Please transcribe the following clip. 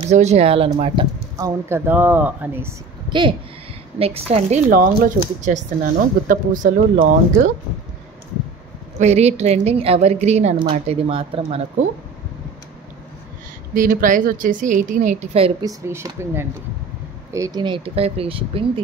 Observe చేయాలన్నమాట, అవును కదా అనేసి. ఓకే, నెక్స్ట్ అండి లాంగ్లో చూపించేస్తున్నాను. గుత్తపూసలు long, very trending ever green అనమాట ఇది మాత్రం మనకు. దీని ప్రైస్ వచ్చేసి 1885 rupees free shipping అండి. 1885 free shipping.